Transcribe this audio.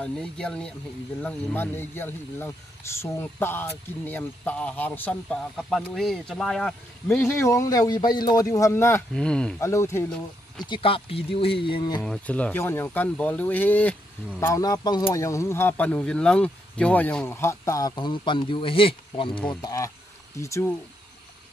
Nei gel nem hih uvin lang, ima nei gel hih uvin lang, song tah a, kinem tah a, hangsan tah a kapan u hi, chulai a Meitei hong leu ibai lo diu ham na. Alou thei lou, ikikappi diu hi jeng e. Oh, chula. Keihon jong kan bol diu hi. Taona pang ho jong hung ha pan uvin lang, keiho jong hat tah a kahung pan diu ahi, pon tho tah a. Ti chu